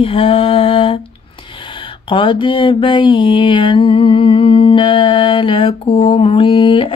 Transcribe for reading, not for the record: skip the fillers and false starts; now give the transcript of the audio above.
قد بينا لكم.